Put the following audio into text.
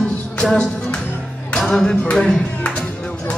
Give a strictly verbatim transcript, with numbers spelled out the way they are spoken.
Just another brick.